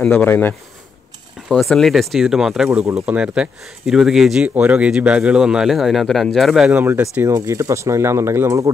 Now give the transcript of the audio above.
എന്താ പറയുന്നത്, personally test ചെയ്തിട്ട് മാത്രമേ കൊടുക്കുള്ളൂ. ഇപ്പോൾ നേരത്തെ 20 kg ഓരോ kg ബാഗുകൾ വന്നാൽ അതിനകത്തൊരു 5-6 ബാഗ് നമ്മൾ ടെസ്റ്റ് ചെയ്ത് നോക്കിയിട്ട് പ്രശ്നമില്ല എന്നുണ്ടെങ്കിൽ നമ്മൾ.